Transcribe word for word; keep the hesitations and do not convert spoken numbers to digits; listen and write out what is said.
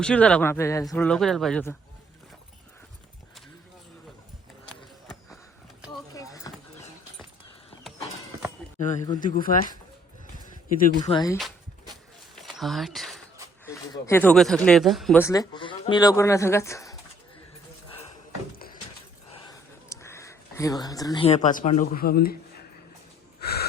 उशीर झाला पण आपल्याला यायला. थोडं लवकर यायला पाहिजे होतं. हे बघा, ही कोणती गुफा आहे? इथे गुफा आहे. आठ. हे दोघे थकले इथं बसले, मी लवकर नाही थकत. हे बघा मित्रांनो, हे आहे पाच पांडव गुफामध्ये.